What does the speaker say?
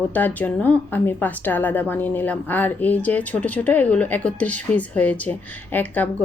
তার জন্য আমি 5টা আলাদা বানিয়ে নিলাম। আর এই যে ছোট ছোট এগুলো 31 পিস হয়েছে। 1 কাপ।